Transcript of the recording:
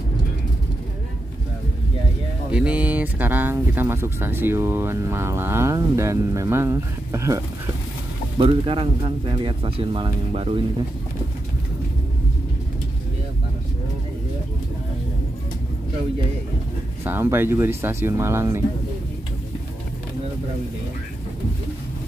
Ini sekarang kita masuk stasiun Malang dan memang baru sekarang kan saya lihat stasiun Malang yang baru ini teh. Brawijaya ya. Sampai juga di stasiun Malang nih. Brawijaya.